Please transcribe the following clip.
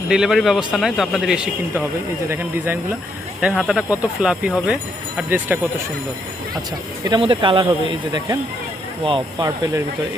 Delivery ব্যবস্থা নাই, তো আপনাদের এসে কিনতে হবে। এই যে দেখেন ডিজাইনগুলো, দেখেন হাতাটা কত ফ্লাফি হবে আর ড্রেসটা কত সুন্দর। আচ্ছা, এটার মধ্যে কালার হবে, এই যে দেখেন, ওয়াও, পার্পেলের ভিতরে।